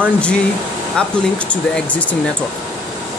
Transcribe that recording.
1G uplink to the existing network.